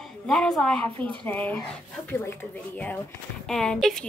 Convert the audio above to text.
That is all I have for you today. Hope you liked the video, and if you